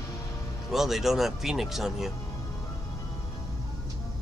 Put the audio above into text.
Well, they don't have Phoenix on here.